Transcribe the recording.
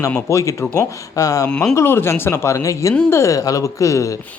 நம்ம போய்கிட்டு இருக்கோம். மங்களூர் ஜங்ஷனை பாருங்கள், எந்த அளவுக்கு.